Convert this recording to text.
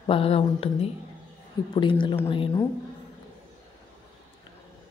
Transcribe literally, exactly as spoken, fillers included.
బాగా ఉంటుంది. ఇప్పుడు ఇందులో నేను.